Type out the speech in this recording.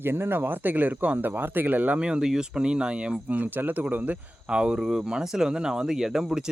என்னென்ன வார்த்தைகள் இருக்கோ அந்த வார்த்தைகள் எல்லாமே வந்து யூஸ் பண்ணி நான் என் செல்லத்து கூட வந்து அவர் மனசில் வந்து நான் வந்து இடம் பிடிச்சி.